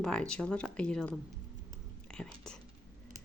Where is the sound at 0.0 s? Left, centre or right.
Centre.